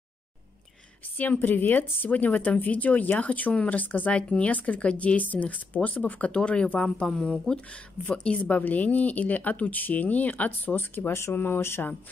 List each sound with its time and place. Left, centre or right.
1.1 s speech: left